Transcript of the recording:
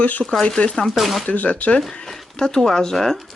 Szukali, to jest tam pełno tych rzeczy. Tatuaże.